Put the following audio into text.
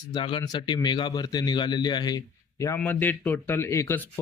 जागांसाठी मेगा भरती निघालेली आहे. यामध्ये टोटल एकच.